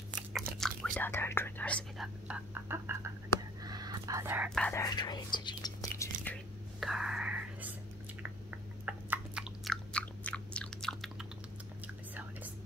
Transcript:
With other triggers, with other triggers. So it's.